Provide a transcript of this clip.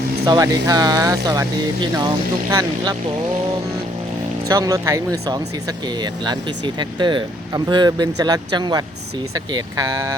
สวัสดีครับสวัสดีพี่น้องทุกท่านครับผม ช่องรถไถมือสองศรีสะเกษร้านพีซีแท็กเตอร์อำเภอเบญจลักษ์จังหวัดศรีสะเกษครั